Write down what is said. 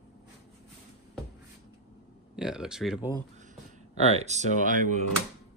Yeah, it looks readable. All right, so I will